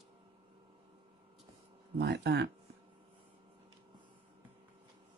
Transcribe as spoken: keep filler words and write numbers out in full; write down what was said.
Like that.